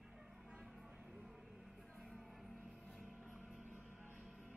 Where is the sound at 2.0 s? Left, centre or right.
Centre.